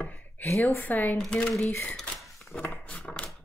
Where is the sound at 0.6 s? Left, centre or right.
Left.